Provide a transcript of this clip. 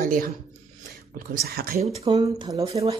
عليها. نقول لكم صحة قهوتكم، تهلاو في رواحكم.